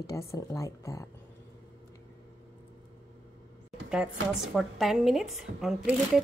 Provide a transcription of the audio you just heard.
He doesn't like that. Pretzels for 10 minutes on preheated.